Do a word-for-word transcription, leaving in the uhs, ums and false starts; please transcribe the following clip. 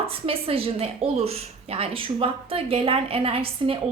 Mesajı ne olur? Yani Şubat'ta gelen enerjisi ne olur?